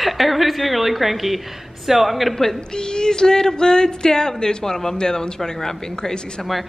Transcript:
Everybody's getting really cranky. So I'm going to put these little ones down. There's one of them. The other one's running around being crazy somewhere.